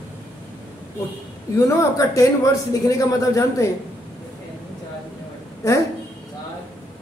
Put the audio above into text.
You know आपका 10 words लिखने का मतलब जानते हैं? हैं?